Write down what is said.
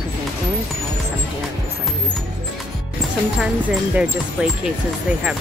Because they always have some here for some reason. Sometimes in their display cases they have